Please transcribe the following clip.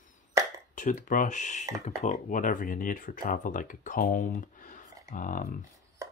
Toothbrush, you can put whatever you need for travel, like a comb.